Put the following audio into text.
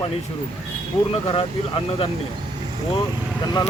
पाणी शिरून पूर्ण घरातील अन्नधान्य व त्यांना.